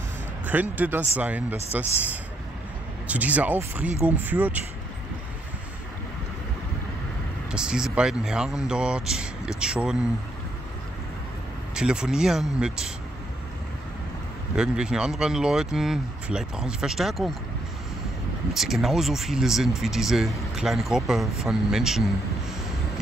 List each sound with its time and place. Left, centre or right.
0.5 s speech: centre
3.1 s speech: centre
7.5 s speech: centre
11.7 s speech: centre
14.5 s speech: centre
18.5 s speech: centre